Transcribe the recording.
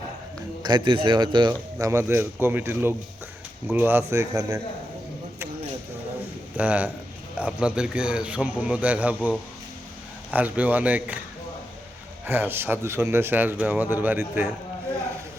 খাইতেছে, হয়তো আমাদের কমিটির লোকগুলো আছে এখানে। তা আপনাদেরকে সম্পূর্ণ দেখাবো। আসবে অনেক, হ্যাঁ, সাধু সন্ন্যাসী আসবে আমাদের বাড়িতে।